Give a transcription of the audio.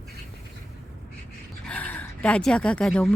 라자가가 너무.